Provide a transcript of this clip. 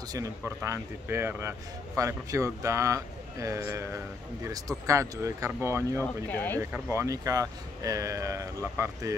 Siano importanti per fare proprio da dire, stoccaggio del carbonio, quindi dell'anidride carbonica, la parte